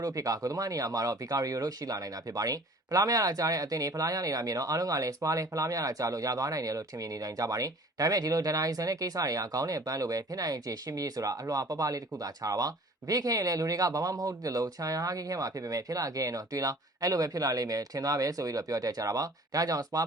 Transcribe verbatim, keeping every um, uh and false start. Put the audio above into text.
တို့ဖြစ်ကဂိုးသမားနေရာမှာတော့ Vicario တို့ရှိလာနိုင်တာဖြစ်ပါတယ်။ဖလားမရတာကြားတဲ့အသင်းတွေဖလားရနေတာမြင်တော့အားလုံးကလည်းစပါးလည်းဖလားမရတာကြားလို့ရသွားနိုင်တယ်လို့ထင်မြင်နေနိုင်ကြပါတယ်။ဒါပေမဲ့ဒီလိုဒဏ္ဍာရီဆန်တဲ့ကိစ္စတွေကခေါင်းနဲ့ပန်းလိုပဲဖြစ်နိုင်ခြေရှိမရှိဆိုတာအလွှာပပလေးတစ်ခုသာခြားတာပါ။မဖြစ်ခင်ရင်လည်းလူတွေကဘာမှမဟုတ်တယ်လို့ခြံရဟာခဲ့ခဲမှာဖြစ်ပေမဲ့ဖြစ်လာခဲ့ရင်တော့တွေ့လားအဲ့လိုပဲဖြစ်လာလိမ့်မယ်ထင်သားပဲဆိုပြီးတော့ပြောတတ်ကြတာပါ။ဒါကြောင့် Spa